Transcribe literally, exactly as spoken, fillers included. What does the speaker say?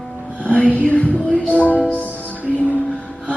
I hear voices screaming.